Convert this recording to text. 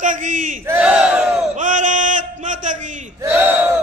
की, भारत माता की।